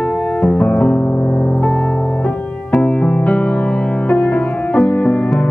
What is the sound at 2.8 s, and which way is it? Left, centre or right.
Music, left.